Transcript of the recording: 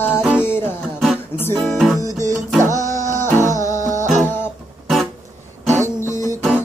It up to the top. And you can.